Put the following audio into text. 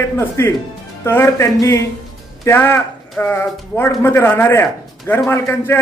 येत नसतील तर त्यांनी त्या वॉर्डमध्ये राहणाऱ्या घरमालकांच्या.